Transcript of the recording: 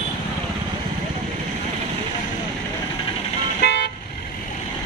(no speech)